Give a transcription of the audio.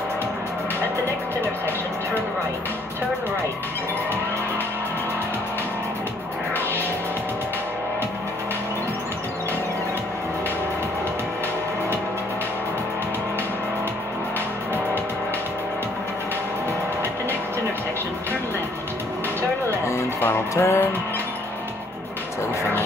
At the next intersection, turn right. Turn right. At the next intersection, turn left. Turn left. And final turn to the finish.